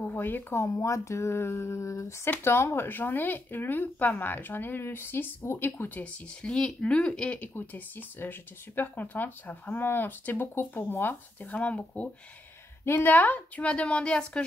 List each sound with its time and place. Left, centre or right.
0.0 s speech: left
0.6 s speech: left
2.4 s speech: left
6.4 s speech: centre
7.5 s speech: left
11.5 s a woman's voice: left
12.8 s a woman's voice: left; by 14.4 s centre